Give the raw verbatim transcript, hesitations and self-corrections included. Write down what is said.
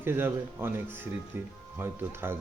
যাবে অনেক স্মৃতি হয়তো থাকবে।